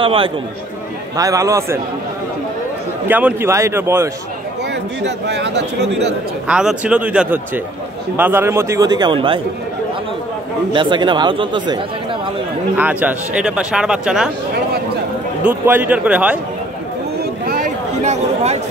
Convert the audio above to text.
আসসালামু আলাইকুম ভাই, ভালো আছেন? কেমন কি ভাই এটার বয়স? আদাত ছিল দুই দাঁত হচ্ছে। বাজারের মতি গতি কেমন ভাই? বেচা কিনা ভালো চলতেছে? আচ্ছা, এটা ষাঁড় বাচ্চা না? দুধ কয় লিটার করে হয়?